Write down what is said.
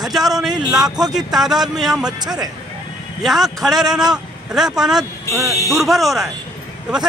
हजारों नहीं लाखों की तादाद में यहाँ मच्छर है। यहाँ खड़े रह पाना दुर्भर हो रहा है। वैसे।